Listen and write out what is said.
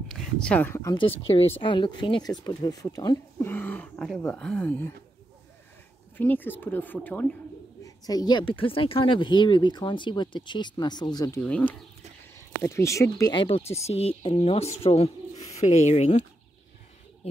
So I'm just curious. Oh, look, Phoenix has put her foot on. Out of her own. Phoenix has put her foot on. So yeah, because they're kind of hairy, we can't see what the chest muscles are doing. But we should be able to see a nostril flaring.